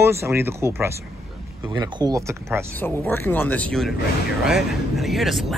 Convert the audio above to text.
And we need the Coolpressor. We're gonna cool off the compressor. So we're working on this unit right here, right? And I hear this